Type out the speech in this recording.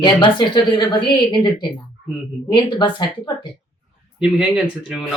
Bus ಎಷ್ಟೊತ್ತಿಗೆ ಬರ್ಲಿ ನಿಂದಿರ್ತೇನೆ ನಾನು. ಹ್ಮ್ ಹ್ಮ್ ನಿಂತು ಬಸ್ ಹತ್ತಿ ಬರ್ತೇನೆ. ನಿಮ್ಗೆ ಹೆಂಗ್ ಅನ್ಸುತ್ತೆ ನೀವು?